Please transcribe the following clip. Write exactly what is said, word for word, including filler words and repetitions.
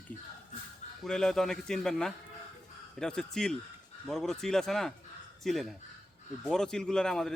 কি কুড়াইলে হয়তো অনেকে চিনবেন না, এটা হচ্ছে চিল, বড় বড় চিল আছে না, চিলে না, ওই বড় চিলগুলার আমাদের।